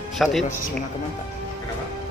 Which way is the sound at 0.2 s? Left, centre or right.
Centre.